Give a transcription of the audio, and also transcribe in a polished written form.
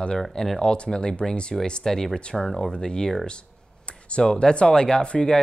And it ultimately brings you a steady return over the years. So that's all I got for you guys.